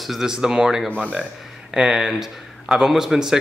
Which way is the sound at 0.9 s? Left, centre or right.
Centre.